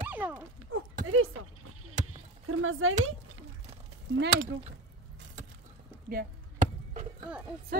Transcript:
الیسا. کرمزدی؟ نه گو. بیا.